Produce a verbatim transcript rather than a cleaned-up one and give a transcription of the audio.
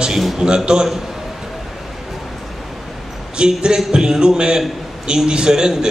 Și impunători. Ei trec prin lume indiferent de